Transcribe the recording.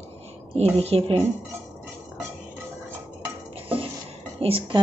ये देखिए फ्रेंड, इसका।